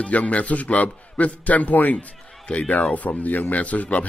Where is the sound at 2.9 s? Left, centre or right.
Left.